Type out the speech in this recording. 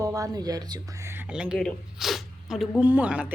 പോവാമെന്ന് വിചാരിച്ചു. അല്ലെങ്കിൽ ഒരു ഗുമ്മ കാണത്തില്ല.